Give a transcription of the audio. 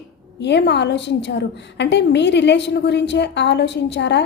ఏం ఆలోచించారు? అంటే మీ రిలేషన్ గురించే ఆలోచించారా?